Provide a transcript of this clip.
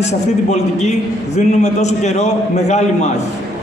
Σε αυτή την πολιτική δίνουμε τόσο καιρό μεγάλη μάχη.